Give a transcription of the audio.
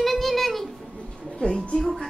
今日いちごか。